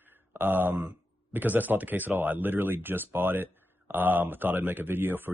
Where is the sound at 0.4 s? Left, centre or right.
Right.